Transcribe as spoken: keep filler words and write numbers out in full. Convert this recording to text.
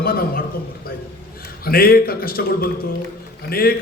ನಾವು ಮಾಡ್ಕೊಂಡು ಬರ್ತಾ ಇದ್ದೀವಿ. ಅನೇಕ ಕಷ್ಟಗಳು ಬಂತು, ಅನೇಕ.